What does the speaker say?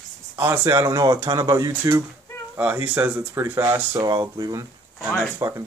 Honestly, I don't know a ton about YouTube. He says it's pretty fast, so I'll believe him. And that's fucking.